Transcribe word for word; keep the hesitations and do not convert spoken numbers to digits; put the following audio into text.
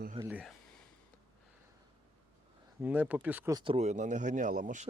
Взагалі. Не попіскоструєна, не ганяла машина.